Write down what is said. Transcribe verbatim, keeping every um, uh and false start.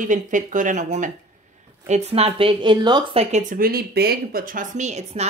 Even fit good on a woman. It's not big. It looks like it's really big, but trust me, it's not.